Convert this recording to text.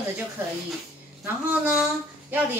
的就可以。然后呢，要。